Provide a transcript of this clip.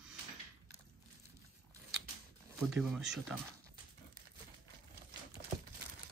Подивимось, що там.